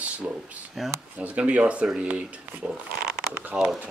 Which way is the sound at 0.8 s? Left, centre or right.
Centre.